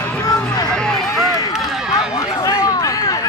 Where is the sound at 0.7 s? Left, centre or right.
Centre.